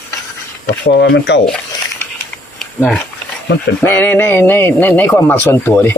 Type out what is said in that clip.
ปลาค่อว่ามันเก้า นะ มันเป็น ในความมักส่วนตัวดิ